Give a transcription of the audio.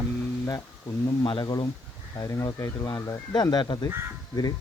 നല്ല കുന്നും മലകളും കാര്യങ്ങളൊക്കെ ആയിട്ടുള്ള നല്ല ഇതെന്താ ഏട്ടത് ഇതിൽ?